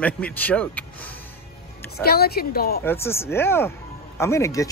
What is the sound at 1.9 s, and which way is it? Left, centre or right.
Speech, left.